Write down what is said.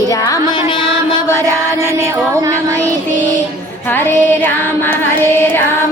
రామ నామ వరాననే ఓం నమ ఇతి. హరే రామ హరే రామ.